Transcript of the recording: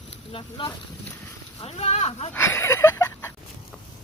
일로 와, 일로 와. 아, 일로 와.